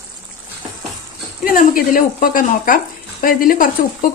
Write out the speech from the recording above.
ഇനി നമുക്കിതിൽ ഉപ്പൊക്കെ നോക്കാം. അപ്പൊ ഇതിൽ കുറച്ച് ഉപ്പ്